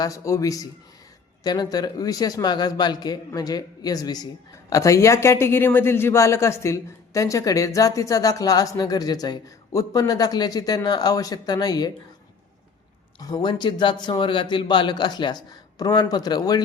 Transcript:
OBC, त्यानंतर विशेष मागास बालके म्हणजे SBC. आता या कॅटेगरीमधील जी बालक असतील त्यांच्याकडे जातीचा दाखला असणं गरजेचं आहे. उत्पन्न दाखल्याची त्यांना आवश्यकता नाही आहे. वंचित जात संवर्गातील बालक असल्यास प्रमाणपत्र वडील.